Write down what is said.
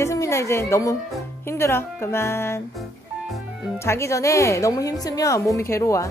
승민아 이제 너무 힘들어. 그만. 자기 전에 너무 힘쓰면 몸이 괴로워.